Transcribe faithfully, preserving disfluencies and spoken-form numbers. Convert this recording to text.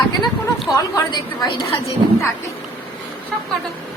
থাকে না কোনো ফল ঘরে দেখতে পাই না, যেদিন থাকে সব কটা।